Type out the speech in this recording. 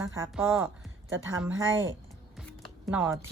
นะคะ ก็จะทำให้ หน่อ